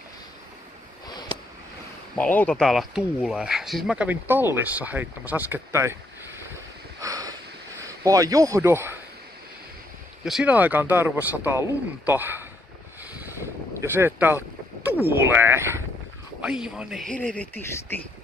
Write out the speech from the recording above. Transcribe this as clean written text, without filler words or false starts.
Lauta täällä tuulee. Siis mä kävin tallissa heittämässä äskettäin vaan johdo. Ja sinä aikaan tää rupesi sataa lunta. Ja se, että täällä tuulee aivan helvetisti.